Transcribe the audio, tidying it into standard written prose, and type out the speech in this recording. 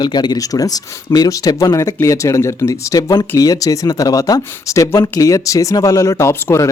Category students మీరు step 1 అనేది clear చేయడం జరుగుతుంది. స్టెప్ 1 క్లియర్ చేసిన తర్వాత స్టెప్ 1 క్లియర్ చేసిన వాళ్ళలో టాప్ స్కోరర్.